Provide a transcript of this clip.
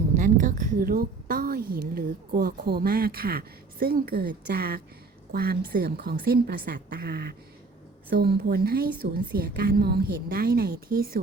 นั่นก็คือโรคต้อหินหรือกลัวโคม่าค่ะ ซึ่งเกิดจากความเสื่อมของเส้นประสาทตา ส่งผลให้สูญเสียการมองเห็นได้ในที่สุด